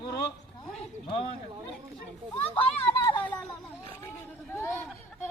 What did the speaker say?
गुरु.